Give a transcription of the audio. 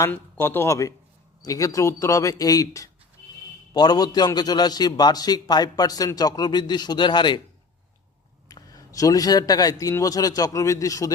কত হবে? এক্ষেত্রে উত্তর হবে 8। পরবর্তী অঙ্কে চলে আসি। বার্ষিক 5% চক্রবৃদ্ধি সুদের হারে 40,000 টাকায় 3 বছরের চক্রবৃদ্ধি সুদের।